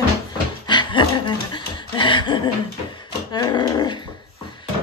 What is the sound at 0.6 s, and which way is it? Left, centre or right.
Dog, centre.